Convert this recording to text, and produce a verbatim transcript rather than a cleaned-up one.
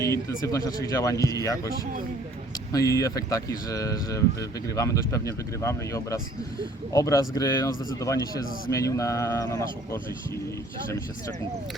Intensywność naszych działań i jakość. No i efekt taki, że, że wygrywamy, dość pewnie wygrywamy i obraz, obraz gry no, zdecydowanie się zmienił na, na naszą korzyść i cieszymy się z trzech punktów.